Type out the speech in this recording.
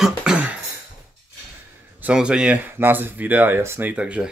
Samozřejmě název videa je jasný, takže.